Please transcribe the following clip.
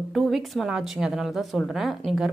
2 weeks மேலே ஆச்சுங்க, அதனால தான் சொல்கிறேன். நீங்கள்.